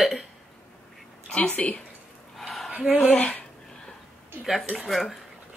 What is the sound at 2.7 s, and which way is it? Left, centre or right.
Speech, right.